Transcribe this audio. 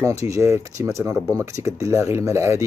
L'antigel، كنتي مثلا ربما كنتي كدير لها غير الماء العادي.